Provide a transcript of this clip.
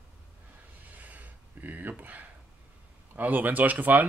Jupp. Also, wenn es euch gefallen